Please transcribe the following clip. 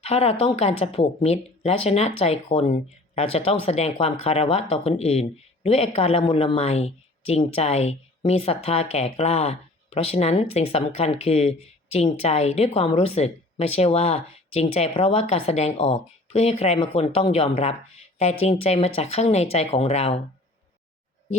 ถ้าเราต้องการจะผูกมิตรและชนะใจคน เราจะต้องแสดงความคารวะต่อคนอื่น ด้วยอาการละมุนละไม จริงใจ มีศรัทธาแก่กล้า เพราะฉะนั้นสิ่งสำคัญคือ จริงใจด้วยความรู้สึก ไม่ใช่ว่าจริงใจเพราะว่าการแสดงออกเพื่อให้ใครบางคนต้องยอมรับ แต่จริงใจมาจากข้างในใจของเรา